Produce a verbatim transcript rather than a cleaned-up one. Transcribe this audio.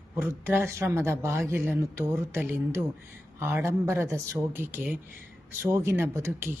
ವೃದ್ಧಾಶ್ರಮದ ಬಾಗಿಲನ್ನು ತೋರುತ್ತಲಿಂದು ಆಡಂಬರದ ಸೋಗಿಗೆ ಸೋಗಿನ ಬದುಕಿಗೆ.